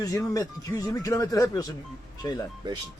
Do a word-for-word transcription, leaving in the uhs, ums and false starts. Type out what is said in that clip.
yüz yirmi met- iki yüz yirmi kilometre yapıyorsun şeyle. beş litre.